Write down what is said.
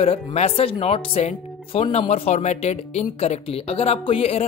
Message not sent, phone number formatted incorrectly. अगर आपको ये एरर